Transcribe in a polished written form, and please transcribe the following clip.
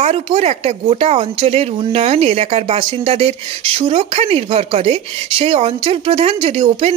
উপর একটা গোটা অঞ্চলের উন্নয়ন, এলাকার বাসিন্দাদের সুরক্ষা নির্ভর করে, সেই অঞ্চল প্রধান যদি ওপেন